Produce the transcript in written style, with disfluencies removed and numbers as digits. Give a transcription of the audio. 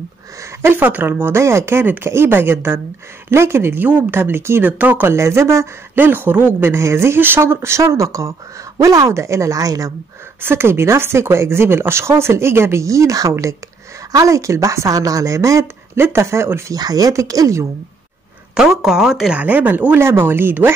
الفترة الماضية كانت كئيبة جدا، لكن اليوم تملكين الطاقة اللازمة للخروج من هذه الشرنقة والعودة إلى العالم. ثقي بنفسك واجذبي الأشخاص الإيجابيين حولك. عليك البحث عن علامات للتفاؤل في حياتك اليوم. توقعات العلامة الأولى مواليد.